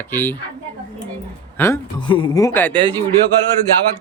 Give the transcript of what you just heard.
बाकी हा, हो काय त्या दिवशी व्हिडिओ कॉलवर गावात.